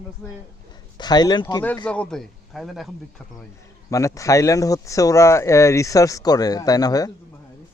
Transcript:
Thailand কি ফলের জগতে থাইল্যান্ড এখন বিখ্যাত ভাই। মানে থাইল্যান্ড হচ্ছে ওরা রিসার্চ করে, তাই না ভাইয়া? হ্যাঁ।